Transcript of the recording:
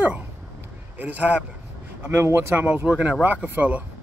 It has happened. I remember one time I was working at Rockefeller.